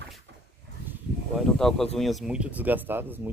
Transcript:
O Iron tava com as unhas muito desgastadas, muito.